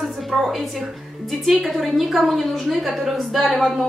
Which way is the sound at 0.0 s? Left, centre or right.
Centre.